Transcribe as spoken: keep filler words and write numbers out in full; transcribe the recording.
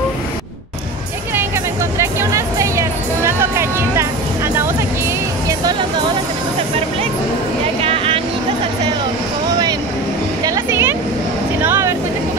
¿Qué creen? Que me encontré aquí unas bellas, una tocallita. Andamos aquí viendo los nuevos lanzamientos de Perplex y acá Anita Salcedo. ¿Cómo ven? ¿Ya la siguen? Si no, a ver, cuenten cómo.